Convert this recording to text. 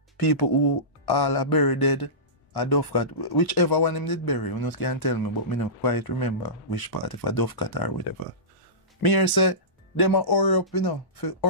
People who all a bury dead a Dovecot, whichever one him did bury, unu can tell mi, but mi nuh quite remember which part, if a Dovecot or whatever. Mi hear seh dem a hurry up, yuh know, fi